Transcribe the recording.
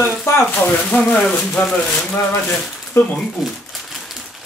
大草原上那轮船的人，那些是蒙古。